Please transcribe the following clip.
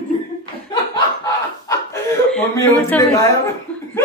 Mummy हो चुके गायब।